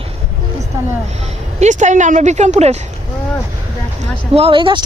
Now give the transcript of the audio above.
স্থানীয় না, আমরা বিক্রমপুরের। ওয়াও, এই গাছটা।